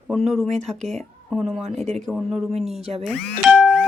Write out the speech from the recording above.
অন্য রুমে থাকে হনুমান, এদেরকে অন্য রুমে নিয়ে যাবে।